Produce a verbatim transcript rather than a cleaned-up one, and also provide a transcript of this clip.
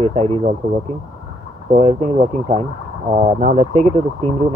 Face I D is also working. So everything is working fine. Uh, now let's take it to the steam room.